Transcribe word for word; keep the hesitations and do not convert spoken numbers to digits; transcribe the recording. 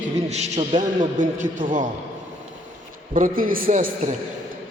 Він щоденно бенкетував. Брати і сестри,